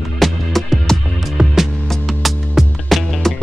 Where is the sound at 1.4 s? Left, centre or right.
Right.